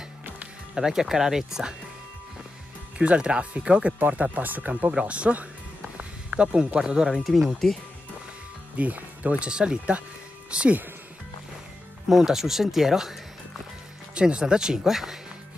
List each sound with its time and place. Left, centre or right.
0.7 s speech: centre
3.0 s speech: right
5.9 s a sound: right
6.8 s speech: centre
7.2 s speech: centre
7.5 s speech: centre
8.7 s speech: right
9.5 s speech: centre
12.1 s speech: centre
14.1 s speech: right; by 15.1 s centre